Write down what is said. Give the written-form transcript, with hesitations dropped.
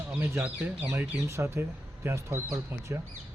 અમે જાતે અમારી ટીમ સાથે ત્યાં સ્થળ પર પહોંચ્યા.